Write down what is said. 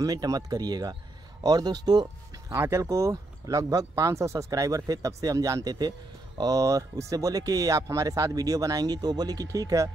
Comment मत करिएगा। और दोस्तों आंचल को लगभग 500 सब्सक्राइबर थे तब से हम जानते थे, और उससे बोले कि आप हमारे साथ वीडियो बनाएंगी, तो वो बोली कि ठीक है।